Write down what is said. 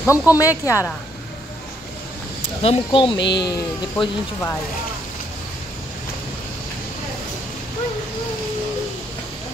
Vamos comer, Kiara. Vamos comer. Depois a gente vai.